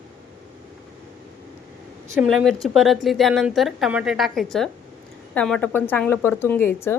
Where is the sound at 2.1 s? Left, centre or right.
Centre.